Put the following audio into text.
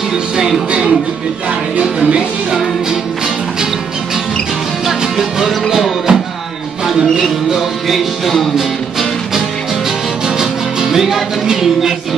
The same thing with the data information. Just put 'em low to high and find the middle location. We got the meanest.